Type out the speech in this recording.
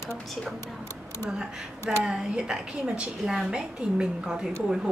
Không, chị không đau. Vâng ạ. Và hiện tại khi mà chị làm ấy thì mình có thấy hồi hộp.